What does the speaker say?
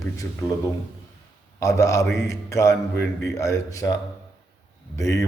പ്പിച്ചിട്ടുള്ളതും അത് അറിയിക്കാൻ വേണ്ടി അയച്ച.